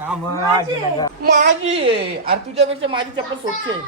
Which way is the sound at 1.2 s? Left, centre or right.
Right.